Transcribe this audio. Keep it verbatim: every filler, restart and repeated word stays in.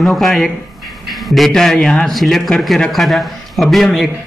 दोनों का एक डेटा यहाँ सिलेक्ट करके रखा था। अभी हम एक।